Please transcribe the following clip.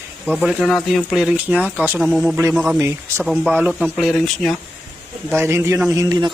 Babalik na natin yung flarings niya kaso namumroblema kami sa pambalot ng flarings niya dahil hindi yun ang hindi.